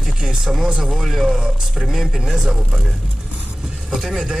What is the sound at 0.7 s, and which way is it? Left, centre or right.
Speech, right.